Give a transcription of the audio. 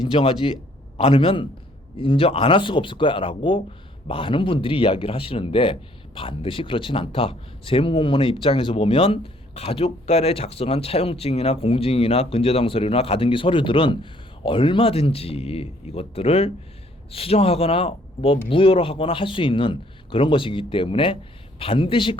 인정하지 않으면 인정 안 할 수가 없을 거야 라고 많은 분들이 이야기를 하시는데 반드시 그렇진 않다. 세무공무원의 입장에서 보면 가족 간에 작성한 차용증이나 공증이나 근저당 서류나 가등기 서류들은 얼마든지 이것들을 수정하거나 뭐 무효로 하거나 할 수 있는 그런 것이기 때문에 반드시.